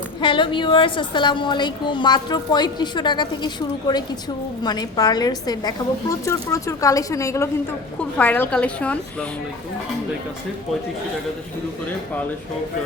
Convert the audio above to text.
Hello viewers, আসসালামু আলাইকুম। মাত্র 3500 টাকা থেকে শুরু করে কিছু মানে পার্লের সেট দেখাবো। প্রচুর প্রচুর কালেকশন, এগুলো কিন্তু খুব ভাইরাল কালেকশন। আসসালামু আলাইকুম। আমাদের কাছে 3500 টাকাতে শুরু করে পার্লের সব।